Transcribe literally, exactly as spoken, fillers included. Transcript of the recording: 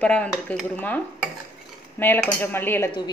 சூப்பராக வந்திருக்கு குருமா. மேலே கொஞ்சம் மல்லி இலை தூவி.